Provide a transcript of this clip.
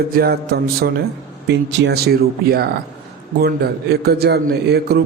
1385 રૂપિયા. ગોંડલ 1001.